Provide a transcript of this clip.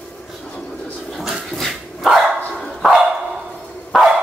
(no speech)